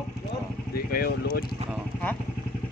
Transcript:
Di kayo luod. Oo. Ha?